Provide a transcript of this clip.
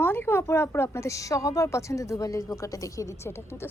আলাইকুম আপুরা, আপনাদের সবার পছন্দের দুবাই লেস বোরকাটা দেখিয়ে দিচ্ছে। এটা কিন্তু